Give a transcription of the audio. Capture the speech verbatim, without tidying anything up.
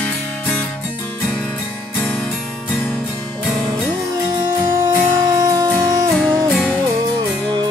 Oh.